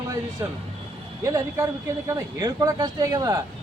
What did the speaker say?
ಎಲ್ಲಿ ಅಧಿಕಾರ ವಿಕೇಂದ್ರೀಕರಣ ಹೇಳ್ಕೊಳಕ್ಕಷ್ಟೇ ಆಗ್ಯದ.